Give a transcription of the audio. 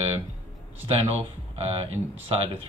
Standoff inside a